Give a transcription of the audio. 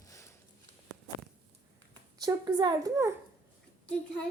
Çok güzel değil mi?